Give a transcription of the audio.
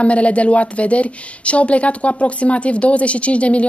Camerele de luat vederi și au plecat cu aproximativ 25 de milioane.